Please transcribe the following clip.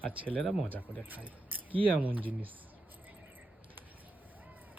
আর ছেলেরা মজা করে খায়। কি এমন জিনিস।